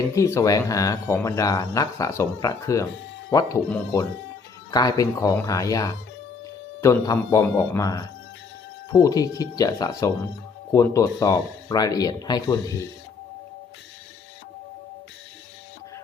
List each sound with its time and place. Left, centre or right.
0.2 s speech: centre